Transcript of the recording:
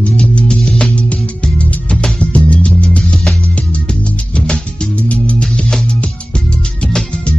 (no speech)